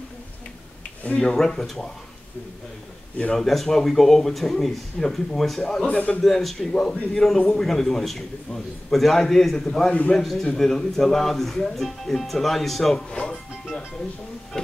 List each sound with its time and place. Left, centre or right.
1.3 s a man's voice: centre
3.3 s speech: centre
5.6 s a man's voice: centre
5.9 s a man's voice: left
6.2 s a man's voice: centre
9.8 s a man's voice: left
10.1 s speech: centre
12.9 s a man's voice: centre
13.3 s music: centre